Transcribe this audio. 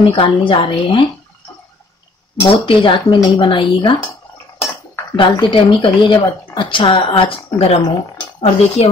निकालने जा रहे हैं। बहुत तेज आंच में नहीं बनाइएगा, डालते टाइम ही करिए जब अच्छा आंच गर्म हो। और देखिए।